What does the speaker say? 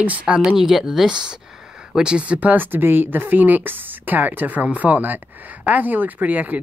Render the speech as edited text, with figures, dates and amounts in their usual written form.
And then you get this, which is supposed to be the Phoenix character from Fortnite. I think it looks pretty accurate.